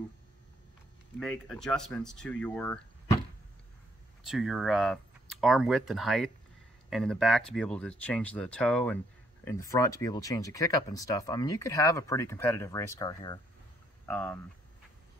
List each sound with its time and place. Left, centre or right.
1.2 s speech: centre
4.3 s speech: centre